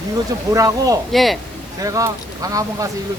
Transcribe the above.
이거 좀 보라고 예. 제가 광화문 가서 이걸.